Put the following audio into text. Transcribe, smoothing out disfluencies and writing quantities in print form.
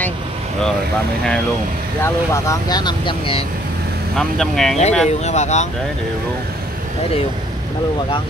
Rồi 32 luôn. Giao lưu bà con giá 500 ngàn. 500 ngàn nha. Đế đều nha bà con. Đế đều luôn. Đế đều. Giao lưu bà con.